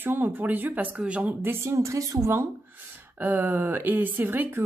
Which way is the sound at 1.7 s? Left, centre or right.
Right.